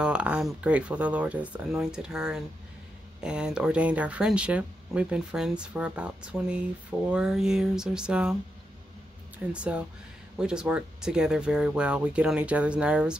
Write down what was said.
I'm grateful the Lord has anointed her and ordained our friendship. We've been friends for about 24 years or so. And so we just work together very well. We get on each other's nerves,